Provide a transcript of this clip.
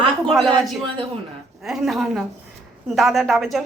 খুব ভালোবাসে। জীবনে দেবো না। না না, দাদা ডাবের জল।